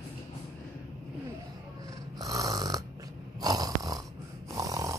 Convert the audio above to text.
(no speech)